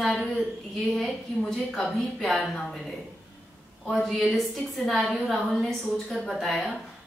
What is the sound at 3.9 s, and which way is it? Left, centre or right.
A woman's voice, centre.